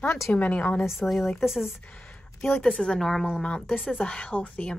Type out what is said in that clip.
Not too many, honestly. Like this is, I feel like this is a normal amount. This is a healthy